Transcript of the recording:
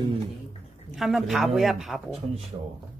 하면 바보야, 바보. 촌스러워.